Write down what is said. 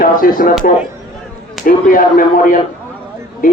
ఆశీస్సులతో DPR memorial.